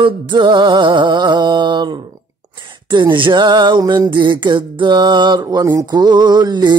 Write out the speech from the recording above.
الدار، تنجاو من ديك الدار ومن كل.